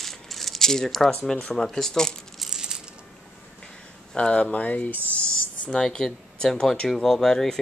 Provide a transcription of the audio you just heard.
These are Crosman for my pistol. My Snikid 7.2 volt battery,